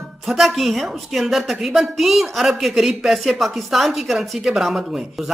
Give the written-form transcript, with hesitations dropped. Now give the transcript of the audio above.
फतह की हैं उसके अंदर तकरीबन 3 अरब के करीब पैसे पाकिस्तान की करेंसी के बरामद हुए। तो।